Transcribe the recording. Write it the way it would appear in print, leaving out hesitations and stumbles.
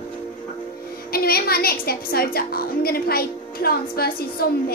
Anyway, in my next episode, I'm going to play Plants vs. Zombies.